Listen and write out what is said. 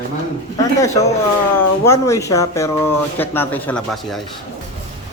Ayan guys, so one way siya pero check natin sa labas, guys.